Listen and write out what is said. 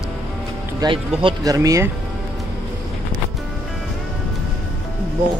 तो गाइस बहुत गर्मी है।